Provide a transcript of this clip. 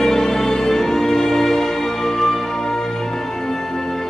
(no speech)